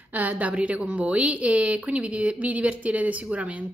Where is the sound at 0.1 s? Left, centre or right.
Right.